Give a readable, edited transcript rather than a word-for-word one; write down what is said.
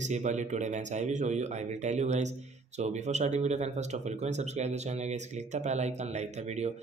Disable it today friends. I will show you, I will tell you guys. So before starting video friends, first of all go and subscribe the channel guys, click the bell icon, like the video.